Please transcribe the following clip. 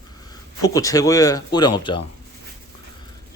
북구 최고의 우량업장.